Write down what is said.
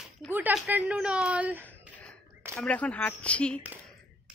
Good afternoon all. আমরা এখন হাঁটছি।